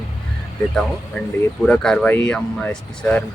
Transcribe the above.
देता हूँ। एंड ये पूरा कार्रवाई हम एसपी सर,